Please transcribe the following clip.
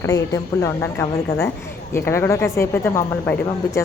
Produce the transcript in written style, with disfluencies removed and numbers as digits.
ఏ టెంపుల్లో ఉండడానికి అవ్వదు కదా. ఇక్కడ కూడా కాసేపు అయితే మమ్మల్ని బయట పంపించేస్తారు.